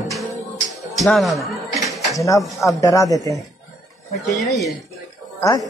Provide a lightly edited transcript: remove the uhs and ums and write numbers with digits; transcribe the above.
ना ना ना जनाब, आप डरा देते हैं। चाहिए नहीं है। हाँ?